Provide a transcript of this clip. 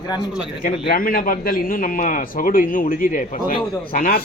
ಯಾಕೆಂದ್ರೆ ಗ್ರಾಮೀಣ ಭಾಗದಲ್ಲಿ ಇನ್ನೂ ನಮ್ಮ ಸೊಗಡು ಇನ್ನೂ ಉಳಿದಿದೆ. ಸನಾತನ.